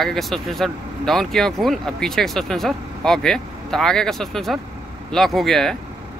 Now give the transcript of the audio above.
आगे का suspensor down किया है फुल और पीछे का सस्पेंसर ऑफ है, तो आगे का सस्पेंसर लॉक हो गया है।